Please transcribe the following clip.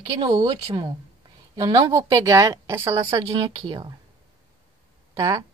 Aqui no último, eu não vou pegar essa laçadinha aqui, ó, tá?